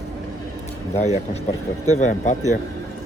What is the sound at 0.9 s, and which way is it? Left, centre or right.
Speech, left.